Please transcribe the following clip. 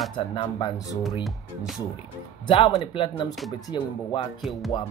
Namba nzuri nzuri. Diamond Platnumz kupitia wimbo wake wa